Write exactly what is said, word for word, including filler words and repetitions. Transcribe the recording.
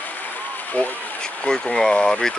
お、ちっこい子が歩いて。